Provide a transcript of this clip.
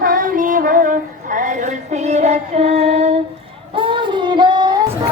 பணிவோம் அருள் சிறக்க புனித.